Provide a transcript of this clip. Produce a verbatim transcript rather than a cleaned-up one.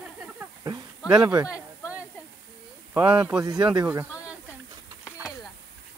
Dale pues. Pónganse. Pongan en posición, dijo que. Pónganse en fila.